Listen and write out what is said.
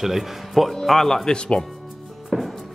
But I like this one.